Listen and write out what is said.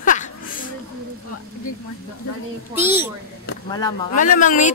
Tea. Malamang. Malamang may.